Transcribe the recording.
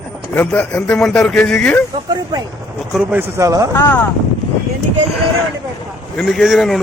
ఎంత ఇమ్మంటారు కేజీకి? 1 రూపాయి. 1 రూపాయి ఇస్తే చాలా. ఎన్ని కేజీలైనా వండి పెడతా. ఎన్ని కేజీలైనా.